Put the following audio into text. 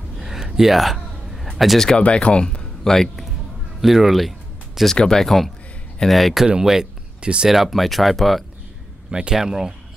Yeah, I just got back home, like literally just got back home, and I couldn't wait to set up my tripod, my camera.